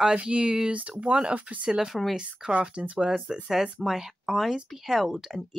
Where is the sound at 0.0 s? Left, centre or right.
Right.